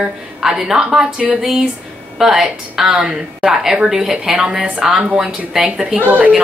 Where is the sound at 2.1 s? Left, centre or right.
Centre.